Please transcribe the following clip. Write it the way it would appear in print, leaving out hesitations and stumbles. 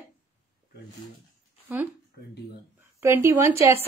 21 21 chest.